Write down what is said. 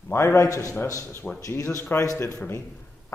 My righteousness is what Jesus Christ did for me.